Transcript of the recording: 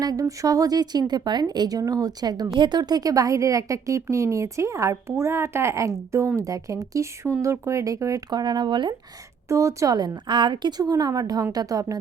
একদম সহজেই চিনতে পারেন। এই জন্য হচ্ছে একদম ভেতর থেকে বাহিরের একটা ক্লিপ নিয়ে নিয়েছি। আর পুরাটা একদম দেখেন কি সুন্দর করে ডেকোরেট করা না বলেন। তো চলেন আর কিছুক্ষণ আমার ঢংটা তো আপনার।